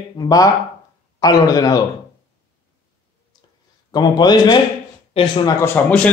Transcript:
Va al ordenador. Como podéis ver, es una cosa muy sencilla.